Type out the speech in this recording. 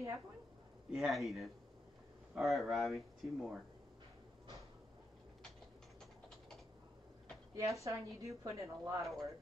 You have one? Yeah, he did. All right, Robbie, two more. Yeah, Sean, you do put in a lot of work.